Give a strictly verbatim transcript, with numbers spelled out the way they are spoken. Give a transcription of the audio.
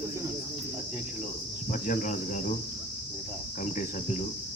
అధ్యక్షులు స్పర్జన్ రాజు గారు, మిగతా కమిటీ సభ్యులు.